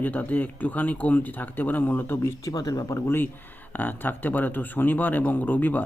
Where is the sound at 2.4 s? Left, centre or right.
Left.